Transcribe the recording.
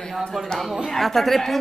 Nos acordamos. Hasta 3 puntos.